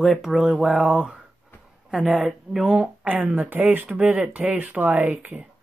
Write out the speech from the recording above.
Lip really well, and that, you know, and the taste of it, it tastes like.